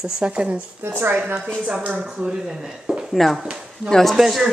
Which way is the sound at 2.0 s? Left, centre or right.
Centre.